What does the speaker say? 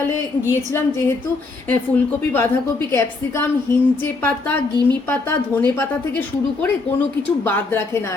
গিয়েছিলাম যেহেতু ফুলকপি, বাঁধাকপি, ক্যাপসিকাম, হিঞ্চে পাতা, গিমি পাতা, ধনে পাতা থেকে শুরু করে কোনো কিছু বাদ রাখে না।